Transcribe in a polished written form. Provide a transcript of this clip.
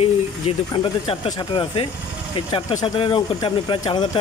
এই যে দোকানটাতে 4টা শাটার আছে, এই 4টা শাটারের রং করতে আপনি প্রায় 4000 টাকা।